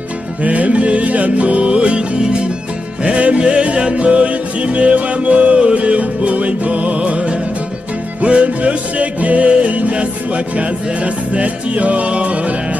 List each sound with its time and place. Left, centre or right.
0.4 s music: right